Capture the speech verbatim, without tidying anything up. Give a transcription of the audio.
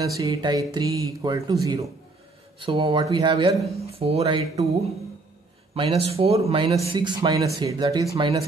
Eight I three equal to zero. So what we have here, four I two minus four minus six minus eight, that is minus.